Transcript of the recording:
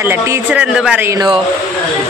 അല്ല, ടീച്ചർ എന്ത് പറയണോ?